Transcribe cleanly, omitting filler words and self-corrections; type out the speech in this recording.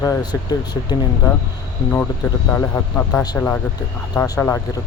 ಸಿಟ್ಟಿನಿಂದ ನೋಡುತ್ತಿರುತ್ತಾಳೆ, ಹತಾಶಳಾಗಿರುತ್ತಾಳೆ.